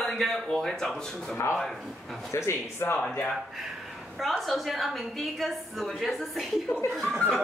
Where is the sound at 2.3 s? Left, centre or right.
Left.